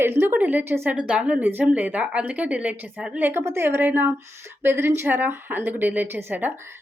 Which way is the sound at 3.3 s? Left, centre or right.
Right.